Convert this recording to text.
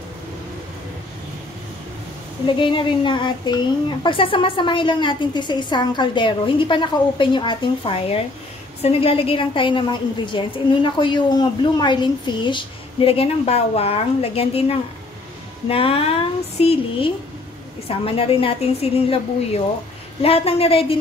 Ilagay na rin na ating, pagsasama-samahin lang natin ito sa isang kaldero. Hindi pa naka-open yung ating fire. So, naglalagay lang tayo ng mga ingredients. Inuna ko yung blue marlin fish. Nilagyan ng bawang. Lagyan din ng sili. Isama na rin natin siling labuyo. Lahat ng niready.